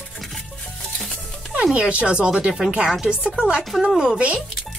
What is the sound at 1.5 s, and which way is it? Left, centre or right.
Speech, right.